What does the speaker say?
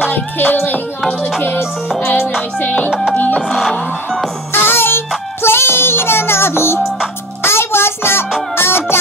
Like killing all the kids, and I say easy. I played an obby. I was not a